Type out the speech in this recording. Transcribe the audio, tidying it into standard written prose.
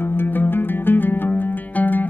(no speech)